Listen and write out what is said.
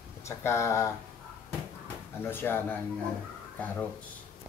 At saka ano siya ng carrots.